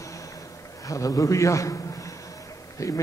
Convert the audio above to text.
Hallelujah. Amen.